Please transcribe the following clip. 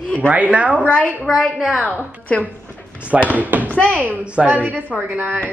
Right now? Right now. 2. Slightly. Same. Slightly. Slightly disorganized.